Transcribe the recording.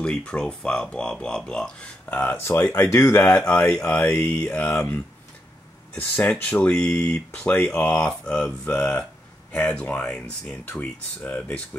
Profile, blah, blah, blah. So I do that. I essentially play off of headlines in tweets. Basically.